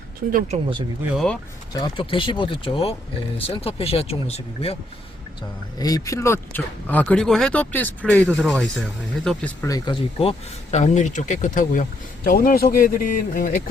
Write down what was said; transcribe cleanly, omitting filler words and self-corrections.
천정 쪽 모습이고요. 자, 앞쪽 대시보드 쪽, 예, center fascia 쪽 모습이고요. 자, A pillar 쪽. 아, 그리고 헤드업 디스플레이도 들어가 있어요. 예, 헤드업 디스플레이까지 있고, 자, 앞유리 쪽 깨끗하고요. 자, 오늘 소개해드린.